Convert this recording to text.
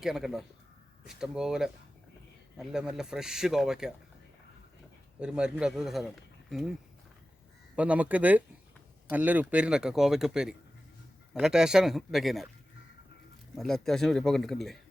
കണ്ടോ, ഇഷ്ടംപോലെ നല്ല നല്ല ഫ്രഷ് കോവയ്ക്ക, ഒരു മരുന്നില്ലാത്ത സാധനം. അപ്പം നമുക്കിത് നല്ലൊരു ഉപ്പേരി ഉണ്ടാക്കാം, കോവയ്ക്ക ഉപ്പേരി. നല്ല ടേസ്റ്റാണ് ഉണ്ടാക്കി കഴിഞ്ഞാൽ. നല്ല അത്യാവശ്യം വലിപ്പമൊക്കെ ഉണ്ടല്ലേ.